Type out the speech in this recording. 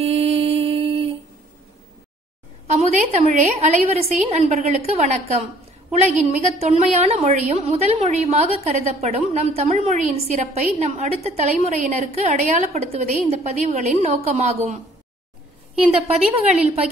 அமுதே தமிழே அலைவரிசையின் அன்பர்களுக்கு வணக்கம். உலகின் மிக தொன்மையான மொழியும் முதல் மொழியுமாக கருதப்படும் நம் தமிழ் மொழியின் சிறப்பை நம் அடுத்த தலைமுறையினருக்கு அடையாளப்படுத்துவதே இந்த பதிவுகளின் நோக்கமாகும். இந்த பதிவுகளில்.